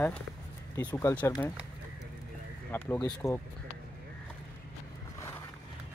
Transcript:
है tissue culture में। आप लोग इसको।